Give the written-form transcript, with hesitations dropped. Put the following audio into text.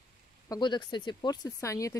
Погода, кстати, портится, они это